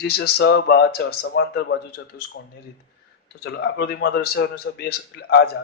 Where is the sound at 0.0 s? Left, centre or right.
Left.